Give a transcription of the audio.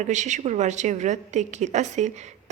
मार्गशीर्ष गुरुवारचे व्रत देखील असेल.